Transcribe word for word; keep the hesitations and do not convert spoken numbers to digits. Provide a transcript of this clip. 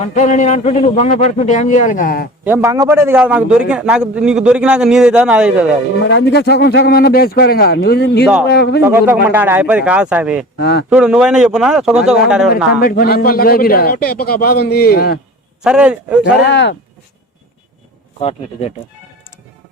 అంటాను నేను అంటుంటే నువ్వు భంగ పడుతుంటే ఏం చేయాలి ఇంకా? ఏం భంగపడేది కాదు, నాకు దొరికి నాకు నీకు దొరికినాక నీదైతా నాదైతుంది అది. మరి అందుకే సగం సగం అన్నా వేసుకోవాలి ఇంకా. నువ్వు నీకు దో, సగం సగం అంటాడు అయిపోయింది కాదు స్వామి. ఆ. చూడు నువ్వైనా చెప్పునా సగం సగం అంటారు ఎవరన్నా? మరి కంపెట్టి పని జోబీలా. కాబట్టి అప్పక బాధ ఉంది. ఆ. సరే సరే. కోటలు ఇటు.